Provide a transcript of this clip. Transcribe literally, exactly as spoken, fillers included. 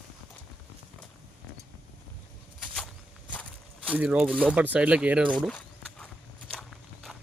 ఇది రో లోపల సైడ్లకి ఏరే రోడ్డు.